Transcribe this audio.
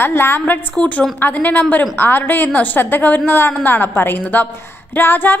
ലാംബ്രട്ട് സ്കൂട്ടറും അതിന്റെ നമ്പരും ആരുടെയെന്ന് ശ്രദ്ധ കവരുന്നതാണെന്നാണ് പറയുന്നത്. രാജാവിന്റെ.